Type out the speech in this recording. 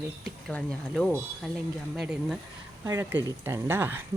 വെട്ടിക്കളഞ്ഞാലോ, അല്ലെങ്കിൽ അമ്മയുടെ ഇന്ന് വഴക്ക് കിട്ടണ്ട.